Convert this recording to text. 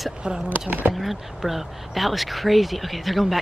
Hold on, let me turn the thing around. Bro, that was crazy. Okay, they're going back.